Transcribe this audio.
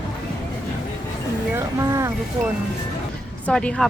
คนเยอะมากทุกคน สวัสดีค่ะ